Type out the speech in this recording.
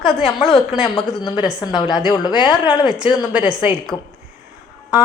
അത് നമ്മൾ വെക്കണ നമുക്ക് തിന്നുമ്പോൾ രസം ഉണ്ടാവില്ല, അതേ ഉള്ളൂ. വേറൊരാൾ വെച്ച് തിന്നുമ്പോൾ രസമായിരിക്കും.